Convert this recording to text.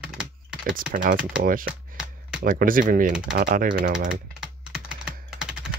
it's pronounced in Polish. Like, what does it even mean? I don't even know, man.